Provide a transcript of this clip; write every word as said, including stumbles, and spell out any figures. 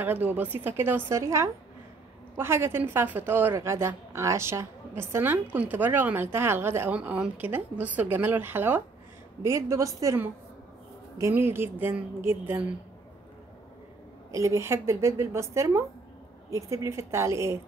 غدوة بسيطة كده وسريعة، وحاجة تنفع فطار غدا عشاء. بس أنا كنت بره وعملتها على الغدا اوام اوام كده. بصوا الجمال والحلاوة، بيض ببسطرمة جميل جدا جدا. اللي بيحب البيض بالبسطرمة يكتب لي في التعليقات.